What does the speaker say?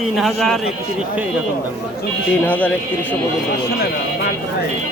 3000 3100 এরকম দাম। 3000 3100 পর্যন্ত বলছে।